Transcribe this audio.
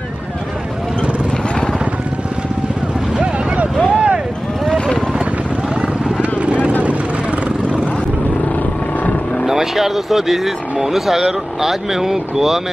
नमस्कार दोस्तों, this is Monu Sagar. आज मैं हूँ गोवा में।